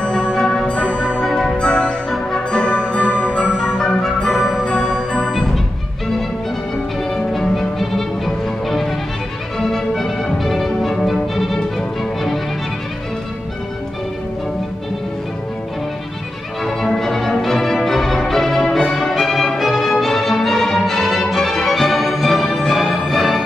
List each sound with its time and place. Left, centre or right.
0.0 s music: centre
4.6 s music: centre
7.2 s violin: centre
8.6 s music: centre
16.6 s music: centre